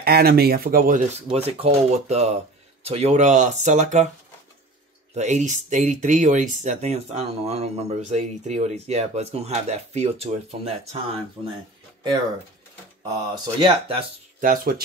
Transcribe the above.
Anime, I forgot what it was it called, with the Toyota Celica, the 83 or 80, I think it's, I don't know, I don't remember, it was 83 or 80, yeah, but it's gonna have that feel to it from that time, from that era. So yeah, that's what.